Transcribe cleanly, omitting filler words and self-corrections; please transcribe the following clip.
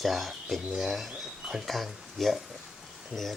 จะเป็นเนื้อค่อนข้างเยอะ เนื้อ